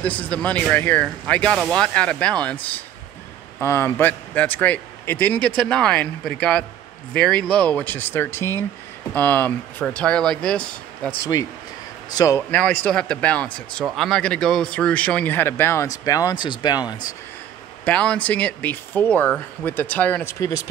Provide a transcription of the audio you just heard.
This is the money right here. I got a lot out of balance, but that's great. It didn't get to 9, but it got very low, which is 13. For a tire like this, that's sweet. So now I still have to balance it. So I'm not going to go through showing you how to balance. Balance is balance. Balancing it before with the tire in its previous